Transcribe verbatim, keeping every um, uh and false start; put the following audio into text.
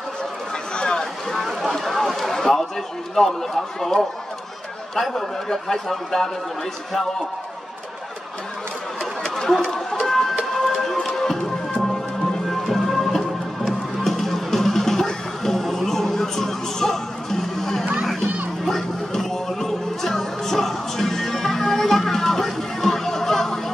好，这局轮到我们的防守。待会我们有一个开场舞，大家跟着我们一起跳哦。大家好，我是。